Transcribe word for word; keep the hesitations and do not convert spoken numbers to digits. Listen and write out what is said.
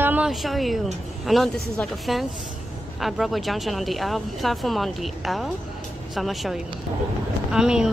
I'm gonna show you. I know this is like a fence at Broadway Junction on the L platform on the L. So I'm gonna show you. I mean,